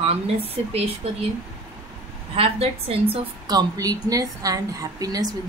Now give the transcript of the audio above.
Calmness से पेश करिए। Have that sense of completeness and happiness with.